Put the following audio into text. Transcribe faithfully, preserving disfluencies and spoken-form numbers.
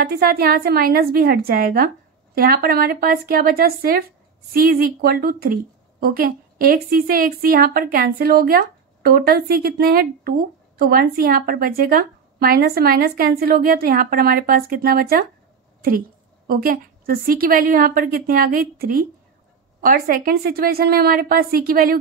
साथ ही साथ यहाँ से माइनस भी हट जाएगा, तो यहाँ पर हमारे पास क्या बचा, सिर्फ c is equal to three. Okay, एक सी से एक सी यहाँ पर कैंसिल हो गया, टोटल सी कितने हैं टू, तो वन सी यहाँ पर बचेगा, माइनस से माइनस कैंसिल हो गया, तो यहाँ पर हमारे पास कितना बचा थ्री। ओके, तो सी की वैल्यू यहाँ पर कितनी आ गई थ्री। और सेकंड सिचुएशन में हमारे पास सी की वैल्यू।